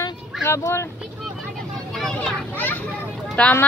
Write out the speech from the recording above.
Nggak boleh. Rama.